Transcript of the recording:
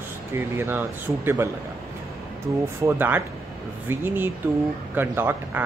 उसके लिए ना सूटेबल लगा। तो for that we need to conduct.